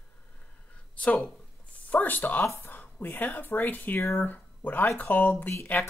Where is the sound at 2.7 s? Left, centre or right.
Left.